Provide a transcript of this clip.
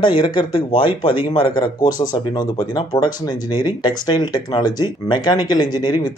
இருக்கிறதுக்கு வாய்ப்பு அதிகமாக இருக்கிற கோர்சஸ் அப்படின்னு வந்து பார்த்தீங்கன்னா production engineering, textile technology, mechanical engineering with